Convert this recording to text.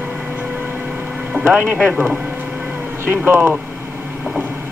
第二兵装進行。